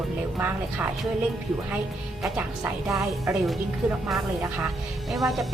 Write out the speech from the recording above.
เร็วมากเลยค่ะ ช่วยเร่งผิวให้กระจ่างใสได้เร็วยิ่งขึ้นมากๆเลยนะคะ ไม่ว่าจะ